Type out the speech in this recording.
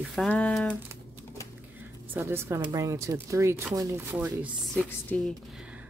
5. So this is going to bring it to 320, 40, 60.